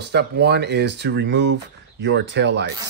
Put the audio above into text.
Step one is to remove your taillight.